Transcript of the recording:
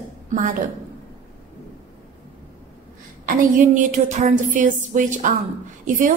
model. And you need to turn the fuse switch on. If you